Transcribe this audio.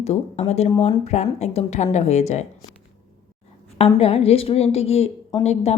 আমাদের মন প্রাণ একদম ঠান্ডা হয়ে যায়। আমরা রেস্টুরেন্টে গিয়ে অনেক দাম।